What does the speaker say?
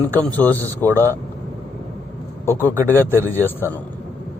Income sources కూడా ఒక్కొక్కటిగా తెలియజేస్తాను.